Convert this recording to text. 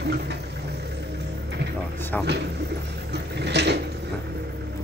Rồi xong.